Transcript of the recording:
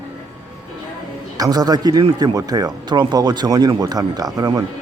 당사자끼리는 그렇게 못해요. 트럼프하고 정언이는 못합니다. 그러면.